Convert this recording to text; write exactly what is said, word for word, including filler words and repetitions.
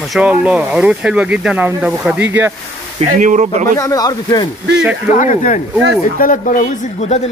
ما شاء الله، عروض حلوة جدا عند أبو خديجة بجنيه وربع. بص طب ما نعمل عرض تاني. في حاجة الشكل قول، تاني. قول. الثلاث براويز الجداد.